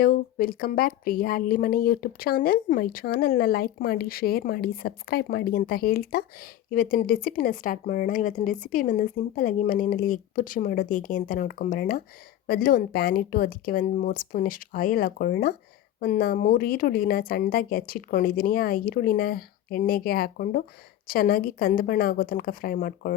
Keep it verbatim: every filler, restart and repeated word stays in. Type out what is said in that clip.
Hello, welcome back Priya ಹಳ್ಳಿ ಮನೆ YouTube channel. ಮೈ ಚಾನಲ್ನ ಲೈಕ್ ಮಾಡಿ, ಶೇರ್ ಮಾಡಿ, ಸಬ್ಸ್ಕ್ರೈಬ್ ಮಾಡಿ ಅಂತ ಹೇಳ್ತಾ ಇವತ್ತಿನ ರೆಸಿಪಿನ ಸ್ಟಾರ್ಟ್ ಮಾಡೋಣ. ಇವತ್ತಿನ ರೆಸಿಪಿ ಬಂದು ಸಿಂಪಲಾಗಿ ಮನೆಯಲ್ಲಿ ಎಗ್ ಬುರ್ಜಿ ಮಾಡೋದು ಹೇಗೆ ಅಂತ ನೋಡ್ಕೊಂಬರೋಣ. ಮೊದಲು ಒಂದು ಪ್ಯಾನ್ ಇಟ್ಟು ಅದಕ್ಕೆ ಒಂದು ಮೂರು ಸ್ಪೂನಷ್ಟು ಆಯಿಲ್ ಹಾಕ್ಕೊಳ್ಳೋಣ. ಒಂದು ಮೂರು ಈರುಳ್ಳಿನ ಸಣ್ಣದಾಗಿ ಹಚ್ಚಿಟ್ಕೊಂಡಿದ್ದೀನಿ. ಆ ಈರುಳ್ಳಿನ ಎಣ್ಣೆಗೆ ಹಾಕ್ಕೊಂಡು ಚೆನ್ನಾಗಿ ಕಂದು ಬಣ್ಣ ಆಗೋ ತನಕ ಫ್ರೈ ಮಾಡ್ಕೊಳ್ಳೋಣ.